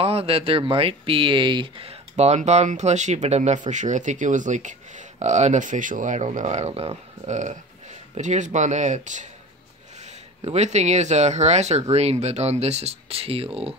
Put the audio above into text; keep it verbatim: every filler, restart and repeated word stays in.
That there might be a Bon Bon plushie, but I'm not for sure. I think it was like uh, unofficial. I don't know. I don't know. Uh, but here's Bonette. The weird thing is, uh, her eyes are green, but on this is teal.